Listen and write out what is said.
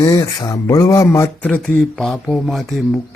સાંભળવા માત્રથી પાપોમાંથી મુક્ત.